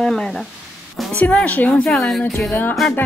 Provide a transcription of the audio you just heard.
买的。现在使用下来呢，觉得二代。